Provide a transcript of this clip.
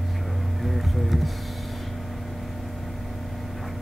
So interface.